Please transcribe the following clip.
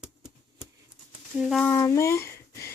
그 다음에.